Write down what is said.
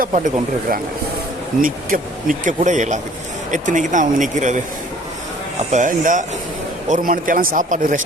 கஷ்டப்பட்டு கொண்டு இருக்கிறாங்க. நிற்க கூட இயலாது. எத்தனைக்கு தான் அவங்க நிற்கிறது? அப்போ இந்த ஒரு மணித்தெல்லாம் சாப்பாடு.